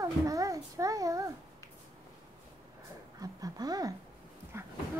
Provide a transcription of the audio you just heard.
엄마. 좋아요. 아빠 봐. 자.